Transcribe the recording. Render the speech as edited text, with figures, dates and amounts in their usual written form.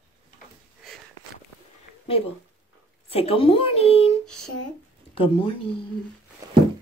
Mabel, say good morning. Good morning.